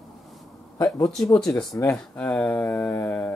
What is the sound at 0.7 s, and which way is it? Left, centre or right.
Speech, left.